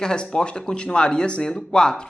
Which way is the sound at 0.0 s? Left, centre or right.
Centre.